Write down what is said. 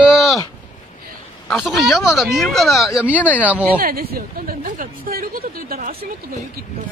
あそこに山が見えるかな。いや、見えないな、もう。見えないですよ。なんか伝えることと言ったら足元の雪と。